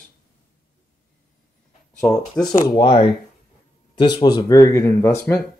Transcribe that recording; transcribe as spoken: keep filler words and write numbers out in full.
So this is why this was a very good investment.